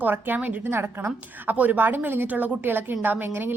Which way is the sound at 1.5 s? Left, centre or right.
Right.